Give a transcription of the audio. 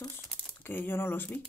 Que yo no los vi.